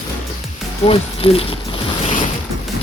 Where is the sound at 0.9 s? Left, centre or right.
Left.